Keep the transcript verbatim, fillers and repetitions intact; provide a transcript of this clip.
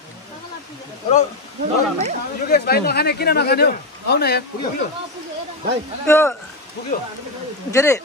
योगेश भाइ नखाने किन नखाने हौ? आउन यार। त्यो के अरे।